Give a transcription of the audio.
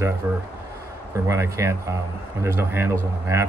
That for when I can't, when there's no handles on the mat.